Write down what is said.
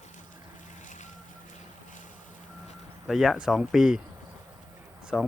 ระยะ 2 ปี 2